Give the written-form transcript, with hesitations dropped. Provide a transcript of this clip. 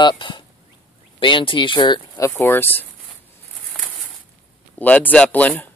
Up. Band t-shirt, of course. Led Zeppelin.